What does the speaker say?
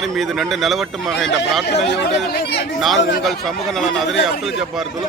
மீது நண்டு நிலவட்டுமாக என்ற பிரார்த்தனையோடு நான் உங்கள் சமூக நலன் அதிரை அப்துல் ஜப்பார்.